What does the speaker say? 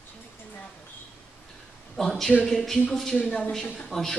چرا که نباشه؟ چرا که کی گفت چرا نباشه؟ آن.